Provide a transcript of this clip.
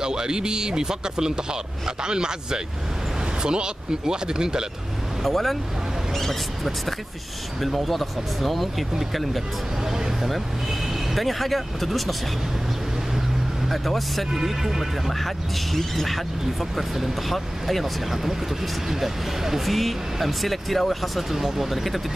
أو قريبي بيفكر في الانتحار، اتعامل معاه إزاي؟ في نقط 1 2 3. اولا ما تستخفش بالموضوع ده خالص، لأن هو ممكن يكون بيتكلم جد. تمام. تاني حاجة، ما تدروش نصيحة. اتوسل إليكم، ما حدش يدي لحد بيفكر في الانتحار اي نصيحة، انت ممكن توديه في 60 داهية. وفي أمثلة كتير قوي حصلت للموضوع ده، انك انت بتدي.